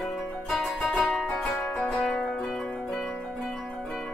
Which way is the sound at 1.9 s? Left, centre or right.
Centre.